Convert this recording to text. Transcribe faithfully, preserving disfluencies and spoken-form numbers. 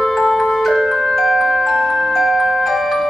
(no speech)